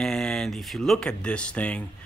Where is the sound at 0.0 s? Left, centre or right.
Centre.